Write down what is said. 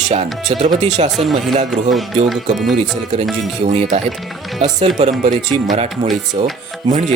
शान. छत्रपती शासन महिला गृह उद्योग, कबनूर, इचलकरंजी घेऊन येत आहेत अस्सल परंपरेची मराठमोळी चव म्हणजे.